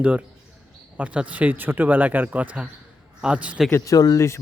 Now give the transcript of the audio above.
অর্থাৎ সেই ছোটোবেলাকার কথা, আজ থেকে 40।